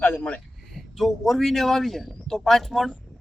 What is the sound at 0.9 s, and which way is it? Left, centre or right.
A man's voice, centre.